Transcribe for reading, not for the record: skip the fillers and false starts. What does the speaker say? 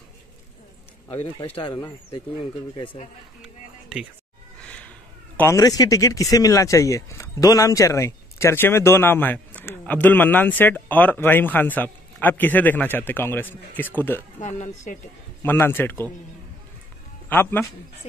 अभी नहीं, फर्स्ट आ रहा ना, देखेंगे उनको भी कैसा है। ठीक है। कांग्रेस की टिकट किसे मिलना चाहिए? दो नाम चल रहे हैं चर्चे में, दो नाम है, अब्दुल मन्नान सेठ और रहीम खान साहब। आप किसे देखना चाहते हैं कांग्रेस में, किसको? मन्नान सेठ। मन्नान सेठ को। आप मैम?